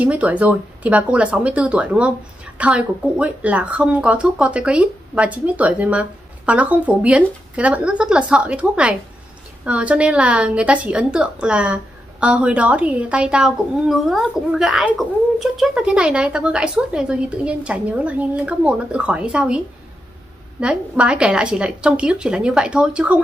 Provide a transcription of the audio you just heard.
90 tuổi rồi thì bà cô là 64 tuổi đúng không? Thời của cụ ấy là không có thuốc corticoid và 90 tuổi rồi mà, và nó không phổ biến, người ta vẫn rất rất là sợ cái thuốc này. Cho nên là người ta chỉ ấn tượng là hồi đó thì tay tao cũng ngứa, cũng gãi, cũng chết chết ra thế này này, tao cứ gãi suốt này rồi thì tự nhiên chả nhớ là hình lên cấp 1 nó tự khỏi hay sao ý. Đấy, bà ấy kể lại chỉ là trong ký ức chỉ là như vậy thôi chứ không.